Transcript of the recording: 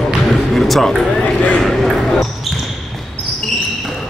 We the top.